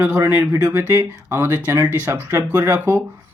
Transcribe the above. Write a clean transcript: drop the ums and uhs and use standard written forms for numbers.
ধরনের ভিডিও পেতে আমাদের চ্যানেলটি সাবস্ক্রাইব করে রাখো।